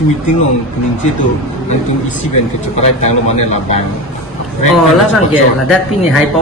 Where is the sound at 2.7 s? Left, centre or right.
Centre.